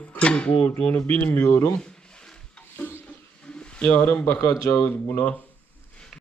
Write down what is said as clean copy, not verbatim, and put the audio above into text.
Kırık olduğunu bilmiyorum. Yarın bakacağız buna.